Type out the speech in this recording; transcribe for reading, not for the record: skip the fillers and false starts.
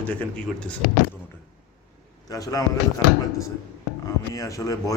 দেখেন কি করতেছে কোনোটা। তো আসলে আমার কাছে খারাপ লাগতেছে, আমি আসলে ভয়।